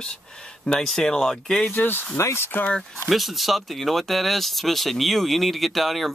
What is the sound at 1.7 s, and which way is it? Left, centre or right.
Speech, left.